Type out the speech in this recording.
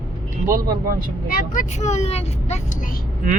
बोल बोल, दोन शब्द. कुछ म्हणून बसलाय.